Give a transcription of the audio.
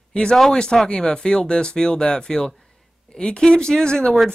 He's always talking about field this, field that, field. He keeps using the word